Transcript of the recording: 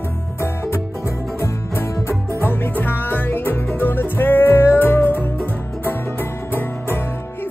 Only time gonna tell.